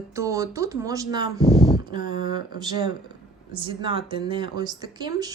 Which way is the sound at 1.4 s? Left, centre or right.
Centre.